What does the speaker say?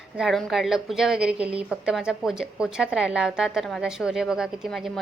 झाडून काढलं, पूजा वगैरे केली. फक्त माझा पोछाच राहिला होता. तर माझा शौर्य बघा किती माझी.